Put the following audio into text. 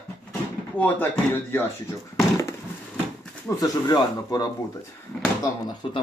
Отакий от ящичок. Ну, це щоб реально поработать. А там вона, хто там.